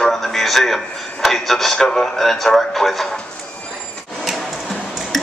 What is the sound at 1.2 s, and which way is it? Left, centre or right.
Speech, centre.